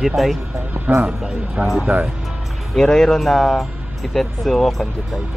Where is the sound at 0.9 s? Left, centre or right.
Right.